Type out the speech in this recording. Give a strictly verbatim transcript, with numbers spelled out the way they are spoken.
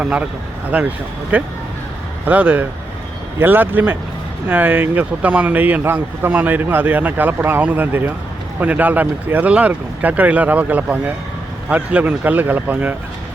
நடக்கும். அதான் விஷயம். ஓகே, அதாவது எல்லாத்துலேயுமே இங்கே சுத்தமான நெய்ன்றான், அங்கே சுத்தமான நெய் இருக்கும். அது என்ன கலப்படம் அவனுக்கு தான் தெரியும். கொஞ்சம் டால்டா மிக்ஸ் அதெல்லாம் இருக்கும். சர்க்கரையில் ரவை கலப்பாங்க, அரிசியில் கொஞ்சம் கல் கலப்பாங்க.